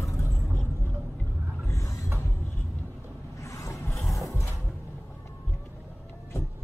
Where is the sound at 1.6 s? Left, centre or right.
Left.